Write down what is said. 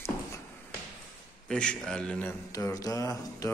5.50-nin 4-ə.